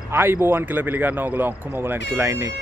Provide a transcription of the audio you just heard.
ආයුබෝවන් කියලා පිළිගන්නවා ඔයගොල්ලෝ ඔක්කොම ඔයගොල්ලෝ එකතු වෙලා ඉන්නේ.